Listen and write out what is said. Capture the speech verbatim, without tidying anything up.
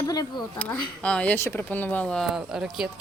Переплутала. А, я ще пропонувала ракетки.